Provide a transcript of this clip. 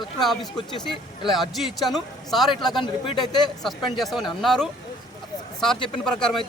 Collector ఆఫీస్కి వచ్చేసి ఇలా అర్జీ ఇచ్చాను. సార్ ఇట్లా కానీ రిపీట్ అయితే సస్పెండ్ చేస్తామని అన్నారు. సార్ చెప్పిన ప్రకారం అయితే.